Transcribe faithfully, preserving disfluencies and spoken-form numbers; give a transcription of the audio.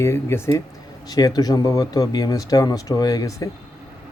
গেছে, সেহেতু সম্ভবত বিএমএসটাও নষ্ট হয়ে গেছে।